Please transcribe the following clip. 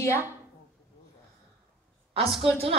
Ascolto un